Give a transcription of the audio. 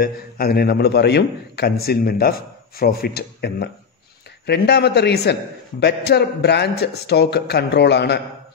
അതിനെ നമ്മൾ പറയും concealment of profit എന്ന്. രണ്ടാമത്തെ reason better branch stock control ആണ്.